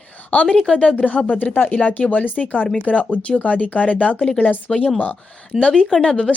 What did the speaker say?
ಅಮೆರಿಕದ ಗೃಹ ಭದ್ರತಾ ಇಲಾಖೆ ವಲಸೆ ಕಾರ್ಮಿಕರ ಉದ್ಯೋಗಾಧಿಕಾರ ದಾಖಲೆಗಳ ಸ್ವಯಂ ನವೀಕರಣ ವ್ಯವಸ್ಥೆ.